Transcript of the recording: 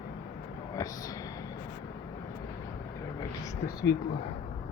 Ось. Треба виключити світло.